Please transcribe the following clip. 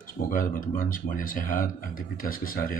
Semoga teman-teman semuanya sehat, aktivitas keseharian.